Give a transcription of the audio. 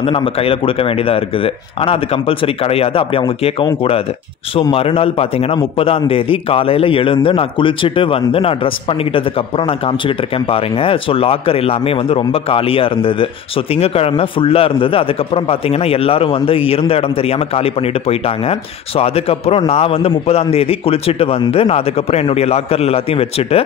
வந்து நம்ம கையில் கொடுக்க வேண்டியதாக இருக்குது. ஆனால் அது கம்பல்சரி கிடையாது, அப்படி அவங்க கேட்கவும் கூடாது. ஸோ மறுநாள் பார்த்தீங்கன்னா 30ஆம் தேதி காலையில் எழுந்து நான் குளிச்சுட்டு வந்து நான் ட்ரெஸ் பண்ணிக்கிட்டதுக்கப்புறம் நான் காமிச்சிக்கிட்டு இருக்கேன் பாருங்கள். ஸோ லாக்கர் எல்லாமே வந்து ரொம்ப காலியாக இருந்தது. ஸோ திங்கக்கிழமை ஃபுல்லாக இருந்தது. அதுக்கப்புறம் பார்த்தீங்கன்னா எல்லாரும் வந்து இருந்த இடம் தெரியாமல் காலி பண்ணிட்டு போயிட்டாங்க. ஸோ அதுக்கப்புறம் நான் வந்து 30ஆம் தேதி குளிச்சுட்டு வந்து நான் அதுக்கப்புறம் என்னுடைய லாக்கர் எல்லாத்தையும் வச்சுட்டு.